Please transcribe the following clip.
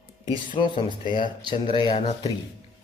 ಇಸ್ರೋ ಸಂಸ್ಥೆಯ ಚಂದ್ರಯಾನ 3.